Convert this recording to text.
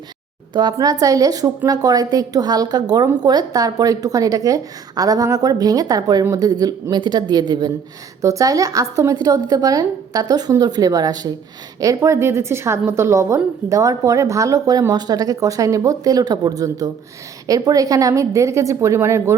তো আপনারা চাইলে শুকনা কড়াইতে একটু হালকা গরম করে তারপরে একটুখানি এটাকে আধা ভাঙা করে ভেঙে তারপর এর মধ্যে মেথিটা দিয়ে দেবেন। তো চাইলে আস্ত মেথিটাও দিতে পারেন, তাতেও সুন্দর ফ্লেভার আসে। এরপরে দিয়ে দিচ্ছি স্বাদ মতো লবণ। দেওয়ার পরে ভালো করে মশলাটাকে কষাই নেব তেল ওঠা পর্যন্ত। এরপরে এখানে আমি 1.5 কেজি পরিমাণের গরু।